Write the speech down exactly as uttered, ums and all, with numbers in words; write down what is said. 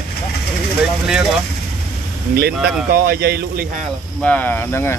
មេឃភ្លៀងហ៎ លិនដឹកអង្គឲ្យយាយលក់លីហាល បាទហ្នឹងហើយ។